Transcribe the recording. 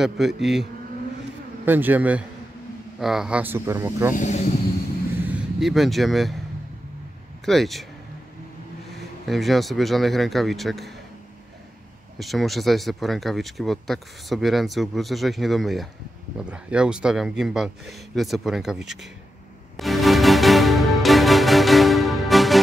I będziemy, aha, super mokro, i będziemy kleić. Nie wziąłem sobie żadnych rękawiczek. Jeszcze muszę zajść sobie po rękawiczki, bo tak w sobie ręce ubrudzę, że ich nie domyję. Dobra, ja ustawiam gimbal i lecę po rękawiczki.